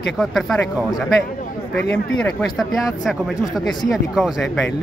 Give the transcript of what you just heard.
Per fare cosa? Beh, per riempire questa piazza, come giusto che sia, di cose belle.